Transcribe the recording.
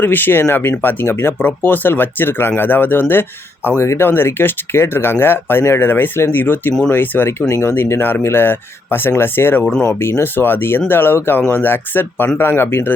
ஒரு விஷயம் என்ன அப்படின்னு பார்த்தீங்க அப்படின்னா, ப்ரொப்போசல் வச்சுருக்கிறாங்க. அதாவது வந்து அவங்கக்கிட்ட வந்து ரிக்வெஸ்ட் கேட்டிருக்காங்க, 17 வயசுலேருந்து 23 வயசு வரைக்கும் நீங்கள் வந்து இந்தியன் ஆர்மியில் பசங்களை சேர விடணும் அப்படின்னு. ஸோ அது எந்த அளவுக்கு அவங்க வந்து அக்செப்ட் பண்ணுறாங்க அப்படின்றது.